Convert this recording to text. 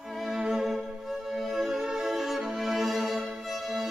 (no speech)